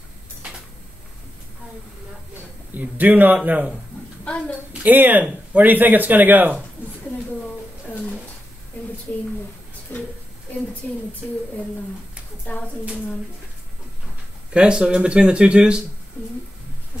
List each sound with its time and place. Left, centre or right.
2.7 s speech: right
4.2 s a child's voice: left
4.8 s speech: right
9.1 s speech: left
12.5 s speech: left
14.5 s speech: centre